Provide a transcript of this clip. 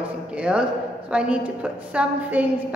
And girls, so I need to put some things